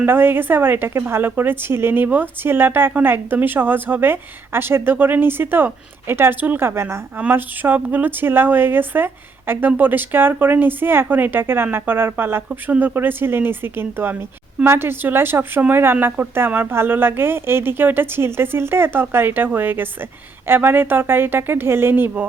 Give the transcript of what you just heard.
ঠান্ডা হয়ে গেছে, আবার এটাকে ভালো করে ছিলে নিব। ছিলাটা এখন একদমই সহজ হবে, আর সেদ্ধ করে নিছি তো এটা আর চুলকাবে না। আমার সবগুলো ছিলা হয়ে গেছে, একদম পরিষ্কার করে নিছি। এখন এটাকে রান্না করার পালা। খুব সুন্দর করে ছিলে নিছি কিন্তু আমি। মাটির চুলায় সবসময় রান্না করতে আমার ভালো লাগে। এইদিকে ওইটা ছিলতে ছিলতে তরকারিটা হয়ে গেছে। এবার এই তরকারিটাকে ঢেলে নিব।